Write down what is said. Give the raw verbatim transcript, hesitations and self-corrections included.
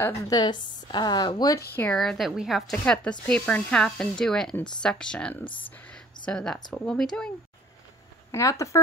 Of this uh, wood here that we have to cut this paper in half and do it in sections. So that's what we'll be doing. I got the first.